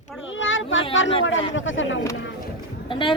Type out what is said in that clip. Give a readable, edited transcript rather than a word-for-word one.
நீ யாரு பரபரன்னு ஓடாந்து வைக்க சொன்ன உன்னை? 2000.